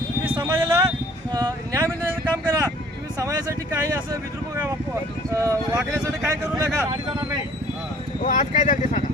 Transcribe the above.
तुम्ही समाजाला न्याय मिळण्याचं काम करा. तुम्ही समाजासाठी काही असं विद्रूप वागण्यासाठी काय करू नका. हो, आज काय झालं ते सांगा.